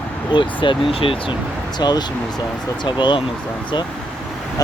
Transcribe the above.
O istədiyin şey üçün çalışmırsansa, çabalamırsansa,